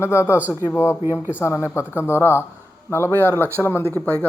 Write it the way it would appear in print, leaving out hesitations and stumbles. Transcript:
Annadata Sukhibhava PM Kisan అనే పథకం ద్వారా 46 లక్షల మందికి పైగా.